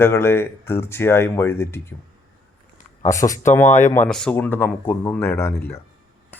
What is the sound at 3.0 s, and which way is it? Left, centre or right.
Speech, centre.